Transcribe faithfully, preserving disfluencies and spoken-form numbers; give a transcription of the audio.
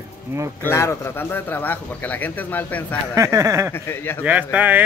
Okay. Claro, tratando de trabajo, porque la gente es mal pensada, ¿eh? Ya, ya está, ¿eh?